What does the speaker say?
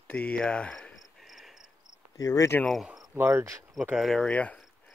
The original large lookout area.